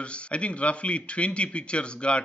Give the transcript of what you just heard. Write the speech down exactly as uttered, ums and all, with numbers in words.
I think roughly twenty pictures got